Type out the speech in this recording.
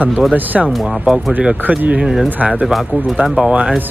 很多的项目啊，包括这个科技型人才，对吧？雇主担保啊。